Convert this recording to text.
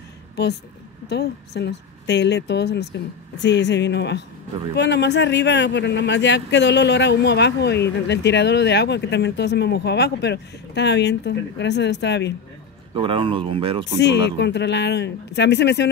Pues todo, se nos tele, todo se nos quemó. Sí, se vino abajo. Pues nomás arriba, pero nomás ya quedó el olor a humo abajo y el tiradero de agua, que también todo se me mojó abajo, pero estaba bien, todo, gracias a Dios estaba bien. ¿Lograron los bomberos controlarlo? Sí, controlaron. O sea, a mí se me hacía una